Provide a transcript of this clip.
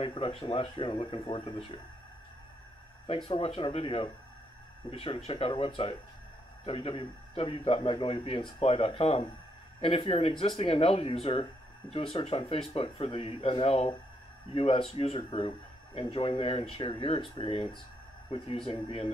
Production last year, and I'm looking forward to this year. Thanks for watching our video, and be sure to check out our website, www.magnoliabeeandsupply.com. And if you're an existing Enel user, do a search on Facebook for the Enel US user group and join there and share your experience with using the